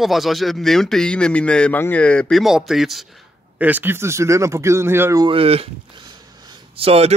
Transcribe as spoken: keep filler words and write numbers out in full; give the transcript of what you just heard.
Faktisk også, jeg nævnte det i en af mine mange øh, Bimmer-updates. Jeg skiftede cylinder på geden her jo. Øh. Så det.